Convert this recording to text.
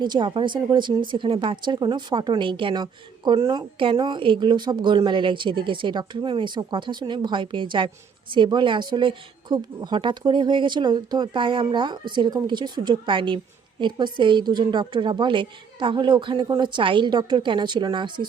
যে অপারেশন করেছিলেন সেখানে বাচ্চার কোনো ফটো নেই কেন? কেন এগুলো সব গোলমালে লাগছে। এদিকে সেই ডক্টর ম্যাম এসব কথা শুনে ভয় পেয়ে যায়। সে বলে, আসলে খুব হঠাৎ করে হয়ে গেছিলো তো, তাই আমরা সেরকম কিছু সুযোগ পাইনি। এরপর সেই দুজন ডক্টররা বলে, তাহলে ওখানে কোনো চাইল্ড ডক্টর কেন ছিল না?